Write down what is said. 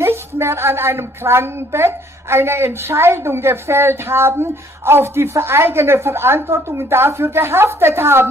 Nicht mehr an einem Krankenbett eine Entscheidung gefällt haben, auf die eigene Verantwortung dafür gehaftet haben.